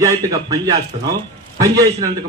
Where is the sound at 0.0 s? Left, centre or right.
Centre.